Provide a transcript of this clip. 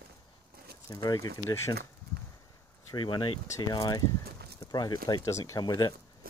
It's in very good condition. 318 Ti. The private plate doesn't come with it.